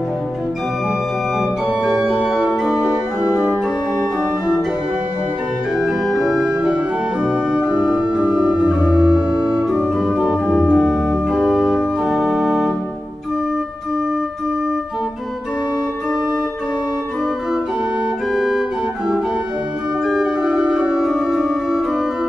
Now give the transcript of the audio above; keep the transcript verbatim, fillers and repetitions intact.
(no speech)